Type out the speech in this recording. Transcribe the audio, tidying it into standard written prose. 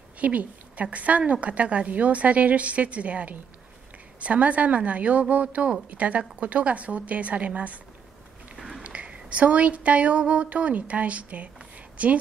日々たくさんの方が利用される施設であり、さまざまな要望等をいただくことが想定されます。そういった要望等に対して、迅